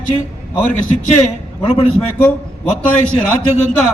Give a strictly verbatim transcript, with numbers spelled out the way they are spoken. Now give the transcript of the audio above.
ಅವರಿಗೆ ಶಿಕ್ಷೆ ಒಳಪಡಿಸಬೇಕು ಒತ್ತಾಯಿಸಿ ರಾಜ್ಯದಿಂದ.